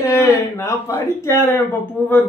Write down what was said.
நான் படிக்காத இப்ப பூவர்.